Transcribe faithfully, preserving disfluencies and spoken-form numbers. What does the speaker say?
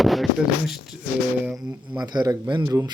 একটা জিনিস মাথায় রাখবেন, রুম।